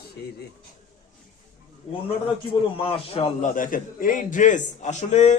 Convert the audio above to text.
ওড়নাটা কি বলবো, মাশাআল্লাহ। দেখেন এই ড্রেস আসলে।